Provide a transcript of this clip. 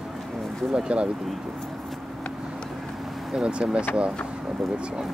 Insomma, che la vetrina e non si è messa la protezione.